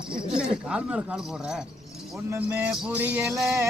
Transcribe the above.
கால் மேல கால் போடுற. ஒண்ணுமே புரியல.